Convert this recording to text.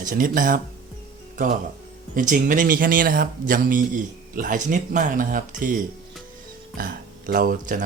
ชนิดนะครับ ก็จริงๆไม่ได้มีแค่นี้นะครับ ยังมีอีกหลายชนิดมากนะครับที่ เราจะน